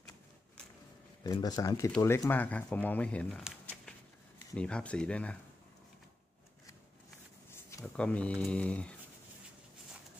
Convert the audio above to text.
เป็นภาษาอังกฤษตัวเล็กมากฮะผมมองไม่เห็น มีภาพสีด้วยนะ แล้วก็มี